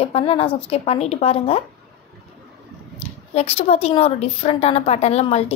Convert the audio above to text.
பண்ணலன்னா சப்ஸ்கிரைப் பண்ணிவிட்டு பாருங்கள். நெக்ஸ்ட்டு பார்த்தீங்கன்னா ஒரு டிஃப்ரெண்ட்டான பேட்டர்னில் மல்டி.